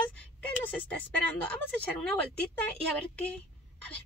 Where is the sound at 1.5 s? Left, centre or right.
Centre.